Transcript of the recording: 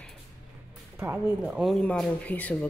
Probably the only modern piece of